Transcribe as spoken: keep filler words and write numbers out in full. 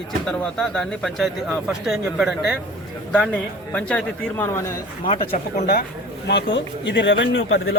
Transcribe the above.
ఇచ్చిన తర్వాత దాన్ని పంచాయతీ ఆ, ఫస్ట్ ఏం చెప్పాడంటే, దాన్ని పంచాయతీ తీర్మానం అనే మాట చెప్పకుండా మాకు ఇది రెవెన్యూ పరిధిలో.